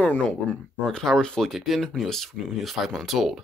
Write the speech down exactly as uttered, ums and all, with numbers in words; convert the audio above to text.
No, Mark's powers fully kicked in when he was when he was five months old.